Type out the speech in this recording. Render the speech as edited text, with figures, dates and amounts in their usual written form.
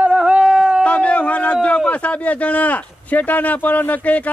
તમે રાખજો પાછા બે જણા શેટાના પર નકે.